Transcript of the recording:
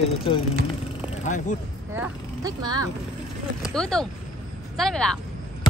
Chơi 2 phút. Thế à? Thích mà. Túi Tùng. Ra đây mẹ bảo.